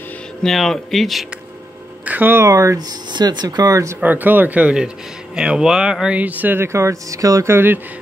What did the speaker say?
Now, each sets of cards are color-coded. And why are each set of cards color-coded?